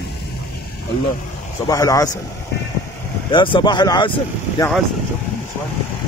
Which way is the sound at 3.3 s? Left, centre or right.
Left.